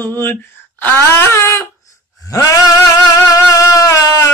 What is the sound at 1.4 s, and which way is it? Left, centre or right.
Male singing, left.